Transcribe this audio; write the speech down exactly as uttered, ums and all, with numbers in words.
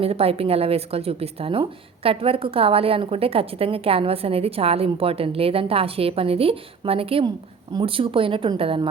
మీద పైపింగ్ ఎలా వేసుకోవాలో చూపిస్తాను. కట్ వర్క్ కావాలి అనుకుంటే ఖచ్చితంగా క్యాన్వాస్ అనేది చాలా ఇంపార్టెంట్. లేదంటే ఆ షేప్ అనేది మనకి ముడుచుకుపోయినట్టు ఉంటుంది అనమాట.